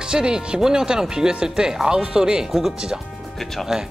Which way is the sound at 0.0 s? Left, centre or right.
Centre.